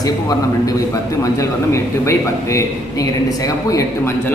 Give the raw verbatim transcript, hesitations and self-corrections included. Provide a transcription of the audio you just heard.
சிவப்பு வர்ணம் ரெண்டு பை பத்து, மஞ்சள் வர்ணம் எட்டு பை பத்து. நீங்கள் ரெண்டு சிகப்பும் எட்டு மஞ்சளும்.